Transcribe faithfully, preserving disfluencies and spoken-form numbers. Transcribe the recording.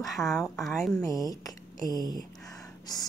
How I make a